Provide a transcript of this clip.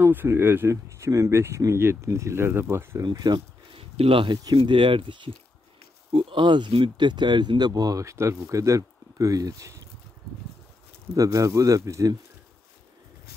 Hamısını özüm 2005-2007-ci illərdə bastırmışam. İlahi, kim deyərdi ki, bu az müddət ərzində bu ağaclar bu qədər böyüyəcək. Bu da bizim.